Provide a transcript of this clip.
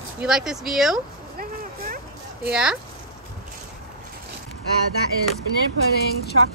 You like this view? Yeah? That is banana pudding, chocolate.